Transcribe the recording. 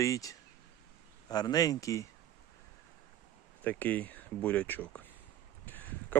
Стоїть гарненький такий бурячок.